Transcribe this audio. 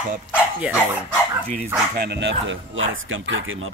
Pup. Yes. So Jeannie's been kind enough to let us come pick him up.